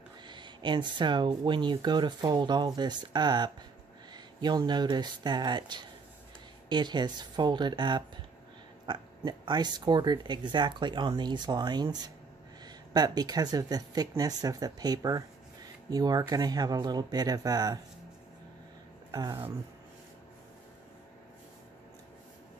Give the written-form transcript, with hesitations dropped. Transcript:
And so when you go to fold all this up, you'll notice that it has folded up. I scored it exactly on these lines, but because of the thickness of the paper, you are going to have a little bit of a